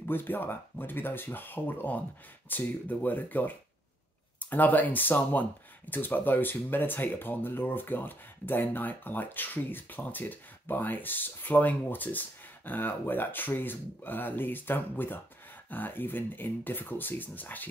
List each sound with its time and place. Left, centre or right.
0.0 s speech: left